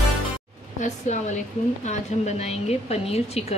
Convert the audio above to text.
अस्सलाम वालेकुम। आज हम बनाएंगे पनीर चिकन।